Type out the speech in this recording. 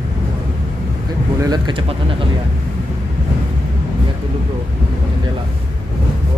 Oke, boleh lihat kecepatannya kali ya. Lihat dulu bro, jendela.